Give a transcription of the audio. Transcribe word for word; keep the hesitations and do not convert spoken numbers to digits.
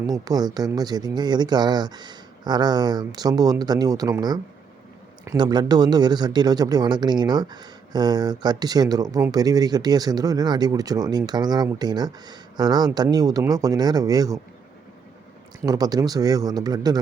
உப்பு அதுக்கு தகுந்த மாதிரி சேர்த்திங்க. எதுக்கு அரை அரை சொம்பு வந்து தண்ணி ஊற்றுனோம்னா, இந்த ப்ளட்டு வந்து வெறும் சட்டியில் வச்சு அப்படியே வணக்குனீங்கன்னா கட்டி சேர்ந்துடும். அப்புறம் பெரிய பெரிய கட்டியாக சேர்ந்துடும், இல்லைன்னா அடி பிடிச்சிரும் நீங்கள் கலங்காம விட்டிங்கன்னா. அதனால் அந்த தண்ணி ஊற்றுனோம்னா கொஞ்சம் நேரம் வேகும், ஒரு பத்து நிமிஷம் வேகும் அந்த ப்ளட்டு.